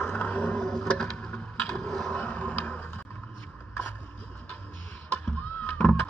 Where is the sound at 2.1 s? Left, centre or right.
Left.